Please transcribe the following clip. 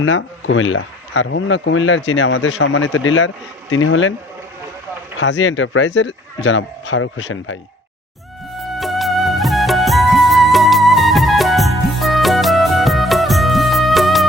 হোমনা কুমিল্লা। আর হোমনা কুমিল্লার যিনি আমাদের সম্মানিত ডিলার তিনি হলেন হাজি এন্টারপ্রাইজের জনাব ফারুক হোসেন ভাই।